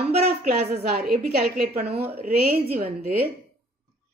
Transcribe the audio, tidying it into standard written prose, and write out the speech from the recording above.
Number of classes R எப்படி calculate பண்ணுவோம்? Range வந்து